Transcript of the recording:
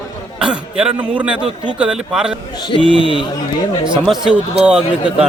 ಎರಡು ಮೂರನೇದು ತೂಕದಲ್ಲಿ ಈ ಸಮಸ್ಯೆ ಉದ್ಭವ ಆಗಲಿಕ್ಕೆ ಕಾರಣ.